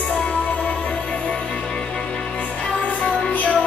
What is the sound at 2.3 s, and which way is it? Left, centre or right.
Music, left.